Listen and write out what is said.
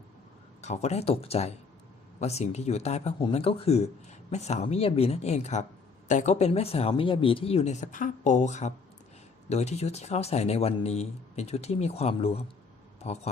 เขาก็ได้ตกใจ ว่าสิ่งที่อยู่ใต้ผ้าห่มนั่นก็คือแม่สาวมิยาบินั่นเองครับ แต่ก็เป็นแม่สาวมิยาบิที่อยู่ในสภาพโป๊ครับ โดยที่ชุดที่เขาใส่ในวันนี้เป็นชุดที่มีความหลวม เพราะความ